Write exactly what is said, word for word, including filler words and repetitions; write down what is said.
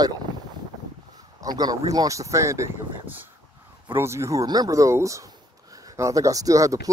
Item. I'm gonna relaunch the Fan Day events. For those of you who remember those, and I think I still have the